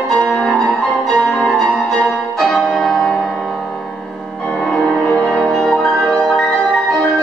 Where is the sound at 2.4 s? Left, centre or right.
Centre.